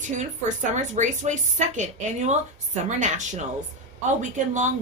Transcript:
Tuned for Summers Raceway's second annual Summernationals. All weekend long,